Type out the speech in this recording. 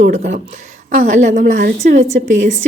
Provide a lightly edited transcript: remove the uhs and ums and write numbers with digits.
കൊടുക്കണം. അല്ല, നമ്മൾ അരച്ച് വെച്ച പേസ്റ്റ്.